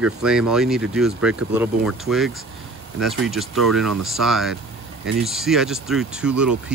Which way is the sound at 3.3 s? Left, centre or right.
Centre.